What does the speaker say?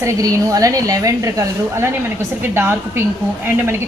Green, అలానే lavender colour, అలానే మనకి వచ్చరికి dark pink and మనకి.